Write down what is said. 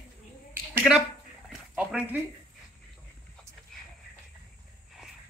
Pick it up operantly.